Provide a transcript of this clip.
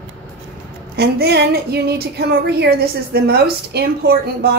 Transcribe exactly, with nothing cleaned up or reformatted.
And then you need to come over here. This is the most important box.